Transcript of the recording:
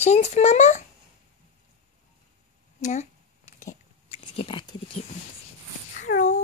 Questions for Mama? No? Okay, let's get back to the kittens. Hello.